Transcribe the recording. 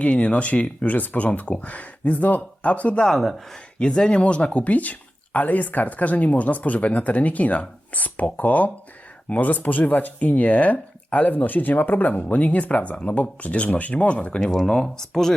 Jej nie nosi, już jest w porządku. Więc no, absurdalne. Jedzenie można kupić, ale jest kartka, że nie można spożywać na terenie kina. Spoko. Może spożywać i nie, ale wnosić nie ma problemu, bo nikt nie sprawdza. No bo przecież wnosić można, tylko nie wolno spożywać.